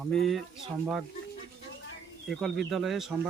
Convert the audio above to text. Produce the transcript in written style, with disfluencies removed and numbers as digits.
আমি সম্ভাগ একল বিদ্যালয়ে সম্ভাগ।